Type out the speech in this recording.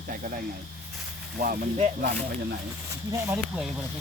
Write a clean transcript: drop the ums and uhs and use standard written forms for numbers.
ใจก็ได้ไง ว่ามันรากมันไปยังไหน ที่แท้มาได้เปื่อยหมดเลย